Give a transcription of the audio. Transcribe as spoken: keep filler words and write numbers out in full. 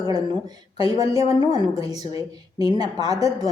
ಕೈವಲ್ಯವನ್ನು ಅನುಗ್ರಹಿಸುವೆ. ನಿನ್ನ ಪಾದದ್ವಂದ್ವ.